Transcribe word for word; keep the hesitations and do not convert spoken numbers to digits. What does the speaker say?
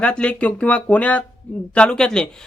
भागातले किंवा कोण्या तालुक्यातले.